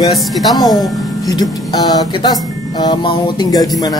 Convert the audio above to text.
Kita mau hidup, kita mau tinggal di mana.